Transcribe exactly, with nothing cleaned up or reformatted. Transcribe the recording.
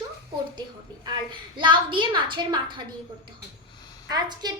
করতে হবে, আর লাউ দিয়ে মাছের মাথা দিয়ে করতে হবে। আজকে।